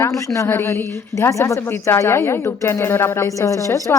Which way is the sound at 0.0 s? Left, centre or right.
Left.